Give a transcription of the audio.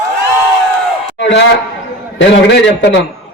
కూడా నేను ఒకటే చెప్తున్నాను.